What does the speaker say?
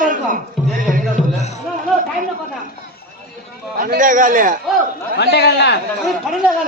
இருக்கும். தெரியல, நீதான் சொல்லு. டைம்ல பார்த்தா. 12:15. 12:15. 12:15.